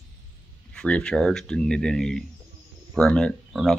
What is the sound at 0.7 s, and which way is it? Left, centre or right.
Speech, centre.